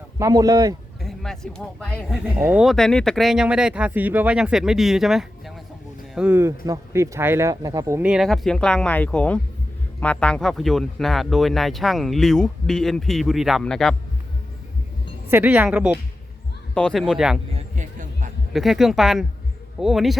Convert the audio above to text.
มาหมดเลย มา16ใบ โอ้แต่นี่ตะแกรงยังไม่ได้ทาสีแปลว่ายังเสร็จไม่ดีใช่ไหม ยังไม่สมบูรณ์เลย เออเนาะรีบใช้แล้วนะครับผมนี่นะครับเสียงกลางใหม่ของมาตังภาพยนตร์นะฮะโดยนายช่างหลิว DNP บุรีรัมย์นะครับ เสร็จหรือยังระบบต่อเสร็จหมดยัง เหลือแค่เครื่องปั่น เหลือแค่เครื่องปั่นโอ้วันนี้